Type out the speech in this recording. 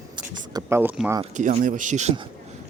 З капелок Маркіяна Іващишина.